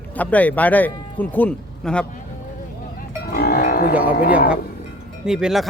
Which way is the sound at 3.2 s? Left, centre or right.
Left.